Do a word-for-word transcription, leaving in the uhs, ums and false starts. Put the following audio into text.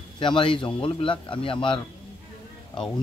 যে আমাৰ এই জংঘলবিলাক আমি আমাৰ।